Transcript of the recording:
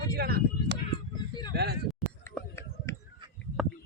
Balance.